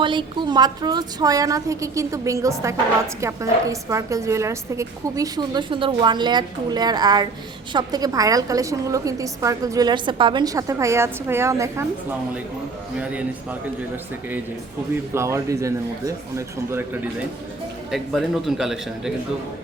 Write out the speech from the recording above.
আলাইকুম। মাত্র 6 আনা থেকে কিন্তু বেঙ্গলস দেখাবো আজকে আপনাদেরকে স্পার্কেল জুয়েলার্স থেকে। খুবই সুন্দর সুন্দর one layer, two layer আর সব থেকে ভাইরাল কালেকশনগুলো কিন্তু স্পার্কেল জুয়েলার্সে পাবেন। সাথে ভাইয়া আছে, ভাইয়া দেখান। আসসালামু আলাইকুম, আমি আরিয়ান স্পার্কেল জুয়েলার্স থেকে। এই যে খুবই ফ্লাওয়ার ডিজাইনের মধ্যে অনেক সুন্দর একটা ডিজাইন, একবারে নতুন কালেকশন। এটা কিন্তু।